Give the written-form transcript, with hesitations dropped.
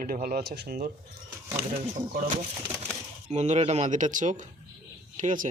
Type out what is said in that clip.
ভালো আছে, সুন্দর। মাদিটাকে শখ করাবো। বন্ধুরা, এটা মাদিটার চোখ, ঠিক আছে।